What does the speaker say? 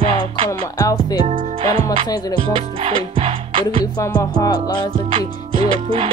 Calling my outfit, right on my chains and it wants to free. But if you find my heart lies the key, it will pretty.